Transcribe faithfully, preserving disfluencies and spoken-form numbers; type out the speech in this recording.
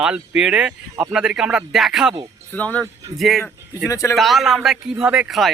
তাল পেড়ে আপনাদেরকে আমরা দেখাবো শুধু আমাদের যে পিছনের ছেলে তাল আমরা কিভাবে খাই।